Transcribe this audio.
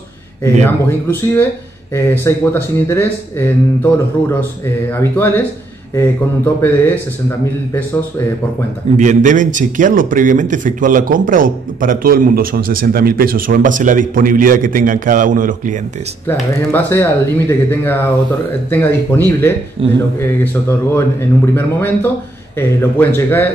Ambos inclusive, 6 cuotas sin interés en todos los rubros habituales, con un tope de 60.000 pesos por cuenta. Bien, ¿deben chequearlo previamente, efectuar la compra, o para todo el mundo son 60.000 pesos, o en base a la disponibilidad que tengan cada uno de los clientes? Claro, es en base al límite que tenga disponible de lo que se otorgó en un primer momento. Lo pueden checar.